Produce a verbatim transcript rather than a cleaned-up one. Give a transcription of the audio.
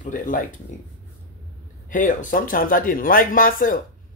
That liked me. Hell, sometimes I didn't like myself.